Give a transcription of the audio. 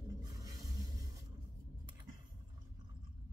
(no speech)